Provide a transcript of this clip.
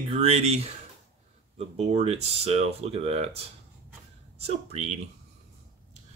Gritty. The board itself. Look at that. So pretty.